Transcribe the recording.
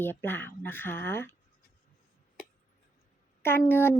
ยเปล่านะคะ การเงิน